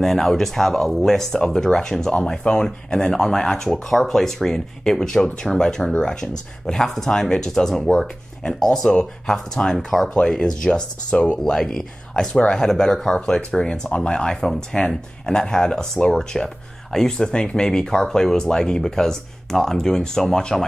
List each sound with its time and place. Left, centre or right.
0.0 s speech: centre
11.5 s speech: centre